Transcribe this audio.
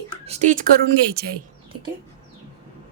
Stitch करून घ्यायची आहे. ठीक आहे.